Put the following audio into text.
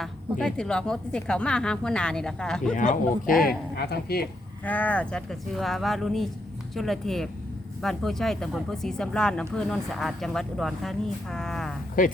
บ่เคยถือหลอกงดที่เขามาหาหัวหน้านี่แหละค่ะ เดี๋ยวโอเคเอาทั้งพี่ ค่ะฉันก็ชื่อว่าวารุณีชลเทพบ้านโพชัยตำบลโพธิ์ศรีสำราญอำเภอโนนสะอาดจังหวัดอุดรธานีค่ะ เคย